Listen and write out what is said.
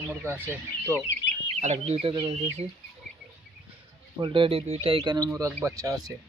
মুরগা আছে। তো আরেক দুইটা দেখাইতেছি, অলরেডি দুইটা এখানে মুরগ বাচ্চা আছে।